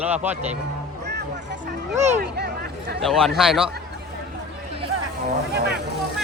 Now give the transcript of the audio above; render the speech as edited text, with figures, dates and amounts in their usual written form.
แล้วว่าพ่อใจ แต่อ่อนให้เนาะ